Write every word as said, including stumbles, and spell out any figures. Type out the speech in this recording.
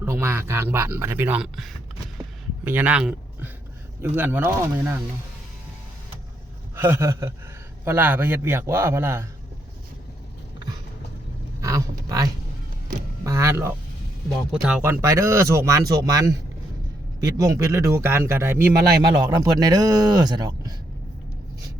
ลงมากลางบ้านบัดนี้พี่น้อง แม่ยานาง อยู่เฮือนบ่เนาะแม่ยานางเนาะ พะลาไปเฮ็ดเวียกว่าพะลา เอาไป มาหาเลาะบอกผู้เฒ่าก่อนไปเด้อโศกมันโศกมัน ปิดวงปิดฤดูกาลก็ได้มีมาไล่มาหลอกน้ำเพิ่นในเด้อสะดอก